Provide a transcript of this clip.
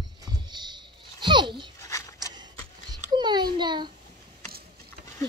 Hey, you mind, me